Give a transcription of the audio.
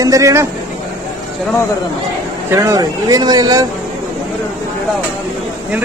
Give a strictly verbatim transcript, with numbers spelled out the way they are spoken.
ಎಂದರೆ ಅಣ್ಣ? ಶರಣೋದರ. ಶರಣೂರು. ಇವೇನು ಮರಿ ಎಲ್ಲ?